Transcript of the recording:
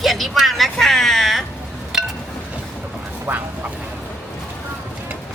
ขียนที่วางนะคะ วาง